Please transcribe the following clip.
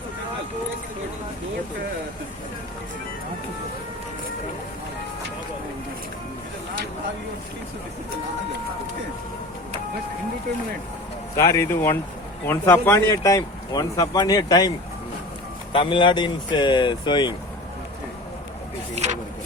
But indeterminate. Sir, ಇದು once upon a time Tamil Nadu in sowing.